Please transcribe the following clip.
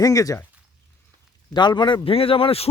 ভেঙে যায়, ডাল মানে ভেঙে যায় মানে।